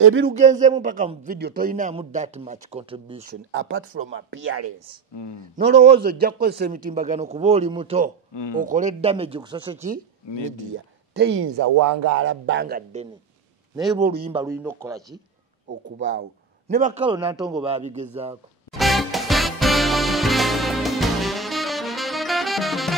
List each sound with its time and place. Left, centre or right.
0.0 s a man's voice: right
5.1 s speech: left
5.6 s a man's voice: centre
11.1 s a man's voice: right; by 15.1 s centre
16.0 s a man's voice: centre
18.7 s music: centre